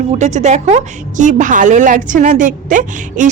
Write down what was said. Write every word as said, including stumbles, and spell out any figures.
ফুটেছে, দেখো কি ভালো লাগছে না দেখতে। এই।